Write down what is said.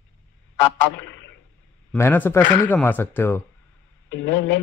आप मेहनत से पैसा नहीं कमा सकते हो? नहीं।